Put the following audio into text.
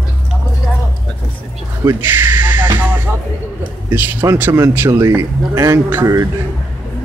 Which is fundamentally anchored.